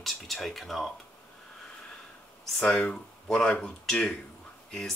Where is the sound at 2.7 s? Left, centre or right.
Centre.